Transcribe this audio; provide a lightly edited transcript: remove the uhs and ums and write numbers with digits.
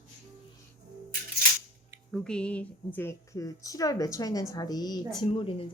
여기 이제 그 출혈 맺혀 있는 자리, 네. 진물 있는.